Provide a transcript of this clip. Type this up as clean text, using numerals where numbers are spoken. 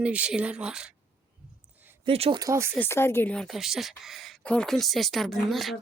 Bir şeyler var. Ve çok tuhaf sesler geliyor arkadaşlar. Korkunç sesler bunlar.